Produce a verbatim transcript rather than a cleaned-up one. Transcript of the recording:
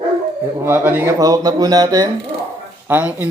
Ayan po mga kalingap, hawak na po natin ang